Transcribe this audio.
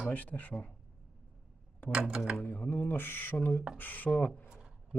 Бачите, що поробило його. Ну воно що.